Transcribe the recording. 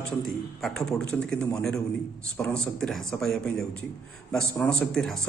ଅଛନ୍ତି, ପାଠ ପଢ଼ୁଛନ୍ତି କିନ୍ତୁ ମନେ ରହୁନି, ସ୍ମରଣ ଶକ୍ତି ହ୍ରାସ ପାଇବା ପାଇଁ ଯାଉଛି ବା ସ୍ମରଣ ଶକ୍ତି ହ୍ରାସ।